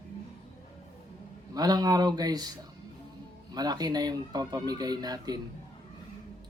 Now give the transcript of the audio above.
Balang araw guys, malaki na yung papamigay natin.